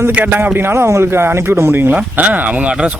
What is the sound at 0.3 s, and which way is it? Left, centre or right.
Speech, right.